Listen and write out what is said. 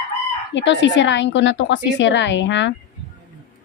Ito, sisirain ko na to kasi sira eh, ha?